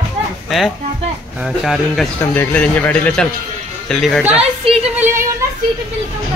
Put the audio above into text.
है? हाँ, चार्जिंग का सिस्टम देख ले, जाएंगे बैठ ले, चल जल्दी बैठ जा। सीट मिल गई वरना सीट मिल।